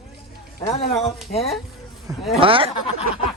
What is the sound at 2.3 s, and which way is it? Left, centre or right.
Speech, centre.